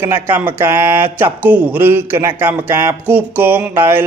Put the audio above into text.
គណៈកម្មការចាប់គូឬគណៈកម្មការផ្គូផ្គងដែល។